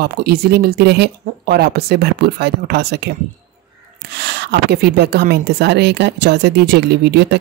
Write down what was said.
आपको ईज़िली मिलती रहे और आप उससे भरपूर फ़ायदा उठा सकें। आपके फ़ीडबैक का हमें इंतज़ार रहेगा। इजाज़त दीजिए अगली वीडियो तक।